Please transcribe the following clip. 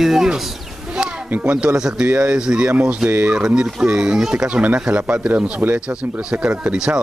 De Dios. En cuanto a las actividades, diríamos, de rendir, en este caso, homenaje a la patria, la Municipalidad de Chao siempre se ha caracterizado.